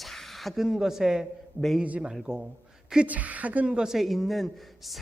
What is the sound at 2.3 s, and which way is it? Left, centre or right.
Speech, centre.